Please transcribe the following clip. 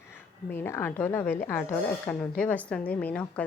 మీనా ఆటోలో వెళ్ళి ఆటోలో ఇక్కడ నుండి వస్తుంది. మీనా ఒక్క.